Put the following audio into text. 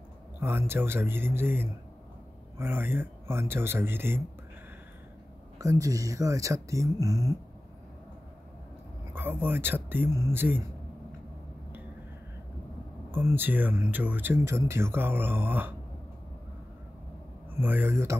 晏晝12點先，係啦，而家晏晝十二點，跟住而家係7點5，搞翻去七點五先。今次啊唔做精準調校啦，係嘛？咪又要等。